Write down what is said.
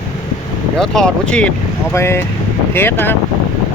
เดี๋ยวถอดหัวฉีดเอาไป test นะครับ